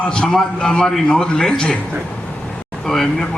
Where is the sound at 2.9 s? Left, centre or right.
Centre.